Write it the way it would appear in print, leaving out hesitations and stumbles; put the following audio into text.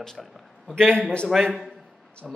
Sekali, Pak. Oke, Mas Wahid.